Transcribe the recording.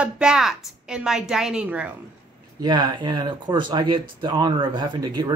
A bat in my dining room. Yeah, and of course I get the honor of having to get rid